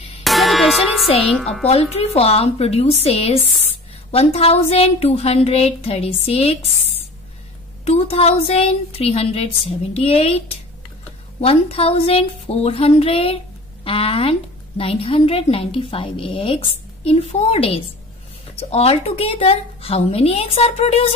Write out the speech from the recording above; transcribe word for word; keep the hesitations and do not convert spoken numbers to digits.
Here the question is saying a poultry farm produces one thousand two hundred thirty-six, two thousand three hundred seventy-eight, one thousand four hundred and nine hundred ninety-five eggs in four days. So altogether, how many eggs are produced?